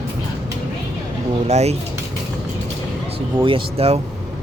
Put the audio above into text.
Gulay. Sibuyas daw.